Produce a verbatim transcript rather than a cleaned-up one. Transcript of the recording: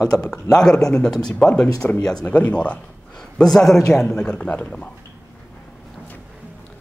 አልጠብቅም። ለሀገር ደህንነትም ሲባል በሚስጥር የሚያዝ ነገር ይኖራል። በዛ ደረጃ ያለ ነገር ግን አይደለም አሁን።